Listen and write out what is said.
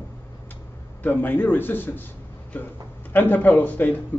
The magnetic resistance, the antiparallel state.